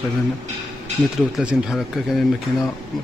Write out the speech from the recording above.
تقريبا متر و30 بحال هكا. كاين الماكينة.